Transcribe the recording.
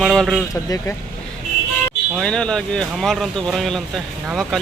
ಮಾಡವಲ್ರಿ ಇವ್ರು ಸದ್ಯಕ್ಕೆ. ಫೈನಲ್ ಆಗಿ ಹಮಾಲ್ರಂತೂ ಬರಂಗಿಲ್ಲಂತೆ, ನಾವ ಖಾಲಿ.